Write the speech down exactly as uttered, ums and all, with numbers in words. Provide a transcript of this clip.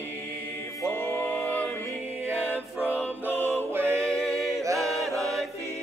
For me and from the way that I feel.